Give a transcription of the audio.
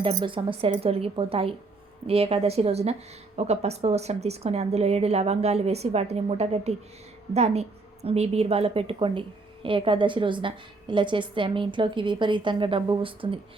డబ్బు సమస్యలు తొలగిపోతాయి. ఏకాదశి రోజున ఒక పసుపు వస్త్రం తీసుకొని అందులో 7 లవంగాలు వేసి వాటిని మూటగట్టి దాన్ని మీ బీరువాలో పెట్టుకోండి. ఏకాదశి రోజున ఇలా చేస్తే మీ ఇంట్లోకి విపరీతంగా డబ్బు వస్తుంది.